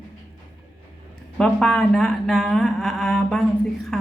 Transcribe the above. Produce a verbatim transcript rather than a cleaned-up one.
ป้าป้านะนะอาอาบ้างสิคะ